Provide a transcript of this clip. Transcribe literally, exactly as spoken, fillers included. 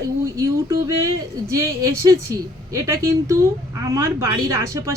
ইউটিউবে যে এসেছি, এটা কিন্তু আমার বাড়ির আশেপাশে।